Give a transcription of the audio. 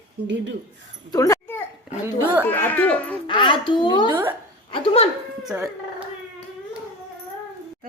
डिडू. तोंड. आतू आतू आतू. आतू म्हण.